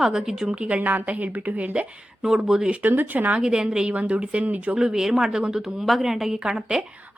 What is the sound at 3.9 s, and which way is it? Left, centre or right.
Speech, right.